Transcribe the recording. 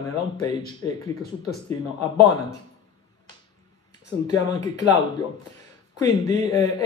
Nella home page e clicca sul tastino abbonati. Salutiamo anche Claudio. Quindi